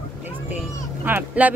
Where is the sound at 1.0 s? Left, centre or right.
Right.